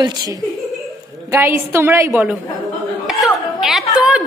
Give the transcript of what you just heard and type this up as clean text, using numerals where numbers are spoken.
বলছি গাইস, তোমরাই বলো। এত এত।